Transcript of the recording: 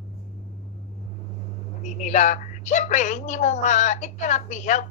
Hindi nila, syempre, hindi mo it cannot be helped.